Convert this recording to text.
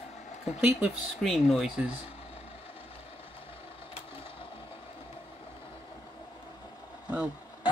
Complete with scream noises. Well,